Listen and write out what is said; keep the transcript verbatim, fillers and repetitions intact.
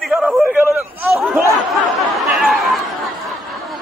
খারাপ হয়ে গেল।